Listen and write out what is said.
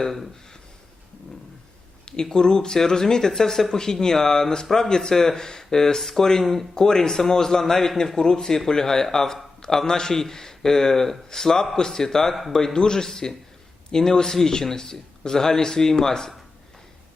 І корупція, розумієте, це все похідні, а насправді це корінь самого зла навіть не в корупції полягає, а в нашій слабкості, так, байдужості і неосвіченості в загальній своїй масі.